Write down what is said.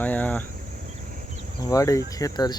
અહીંયા વાડી ખેતર.